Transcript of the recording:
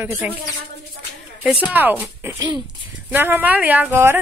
Pessoal, nós vamos ali agora.